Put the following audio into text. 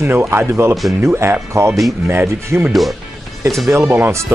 Know I developed a new app called the Magic Humidor. It's available on